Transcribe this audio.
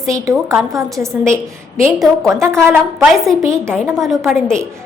Seat confirm చేసింది. దీంతో కొంతకాలం వైసీపీ డైనమాలో పడింది.